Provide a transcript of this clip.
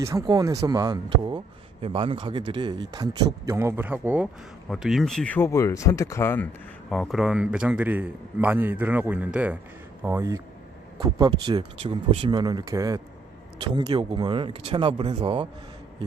이 상권에서만 또 많은 가게들이 이 단축 영업을 하고 또 임시 휴업을 선택한 그런 매장들이 많이 늘어나고 있는데 이 국밥집 지금 보시면은 이렇게 전기요금을 이렇게 체납을 해서 이